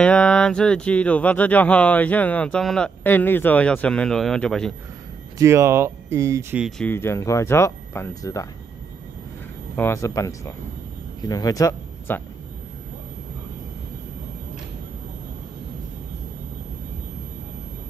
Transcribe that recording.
347路发这条海线中的 N 绿色小前面的用900星9177区间快车班子的，的话是班子的，区间快车在。